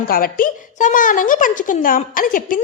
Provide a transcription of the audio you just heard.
కాబట్టి సమానంగా పంచుకుందాం అని చెప్పింది.